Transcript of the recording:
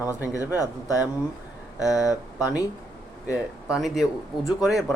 নামাজ ভেঙে যাবে। আর তায়াম্মুম পানি দিয়ে উজু করে এরপর।